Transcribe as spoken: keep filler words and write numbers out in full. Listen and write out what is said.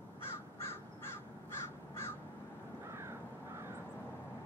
(no speech)